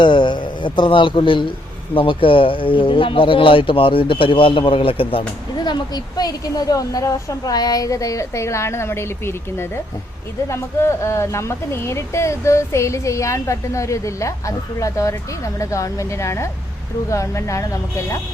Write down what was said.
എത്ര നാൾക്കുള്ളിൽ നമുക്ക് മരങ്ങളായിട്ട് മാറും? ഇതിന്റെ പരിപാലന മുറകളൊക്കെ എന്താണ്? ഇത് നമുക്ക് ഇപ്പൊ ഇരിക്കുന്നത് 1.5 വർഷം പ്രായമായ തൈകളാണ് നമ്മുടെ കയ്യിൽ ഇപ്പൊ ഇരിക്കുന്നത്. ഇത് നമുക്ക് നേരിട്ട് ഇത് സെയിൽ ചെയ്യാൻ പറ്റുന്ന ഒരു ഇതില്ല. അത് ഫുൾ അതോറിറ്റി നമ്മുടെ ഗവൺമെന്റിനാണ്, ത്രൂ ഗവൺമെന്റാണ് നമുക്കെല്ലാം.